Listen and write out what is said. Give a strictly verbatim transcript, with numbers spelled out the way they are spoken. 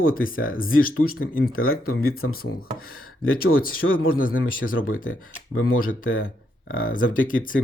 Зі штучним інтелектом від Samsung. Для чого? Що можна з ними ще зробити? Ви можете е, завдяки цим